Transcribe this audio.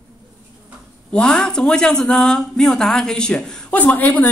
哇，怎么会这样子呢？没有答案可以选，为什么 A 不能？